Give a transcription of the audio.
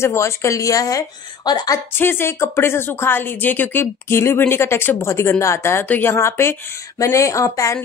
से वॉश कर लिया है और अच्छे से कपड़े से सुखा लीजिए, क्योंकि गीली भिंडी का टेक्सचर बहुत ही गंदा आता है। तो यहाँ पे मैंने पैन।